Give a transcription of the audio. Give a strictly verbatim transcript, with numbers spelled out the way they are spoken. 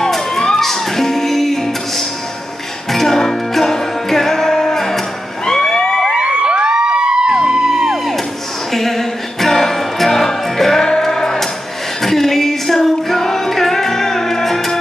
So please don't go, girl. Please, yeah, don't go, girl. Please don't go, girl.